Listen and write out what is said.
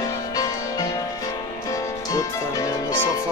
Lütfen yani.